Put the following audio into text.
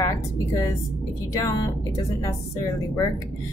Because if you don't, it doesn't necessarily work.